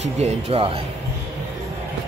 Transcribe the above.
Keep getting dry.